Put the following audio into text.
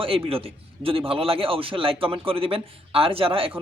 এই ভিডিওতে। যদি ভালো লাগে অবশ্যই লাইক কমেন্ট করে দিবেন। আর যারা এখন